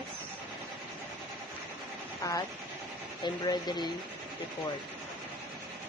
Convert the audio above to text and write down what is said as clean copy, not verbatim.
At embroidery report.